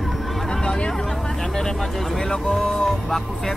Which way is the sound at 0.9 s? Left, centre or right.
Centre.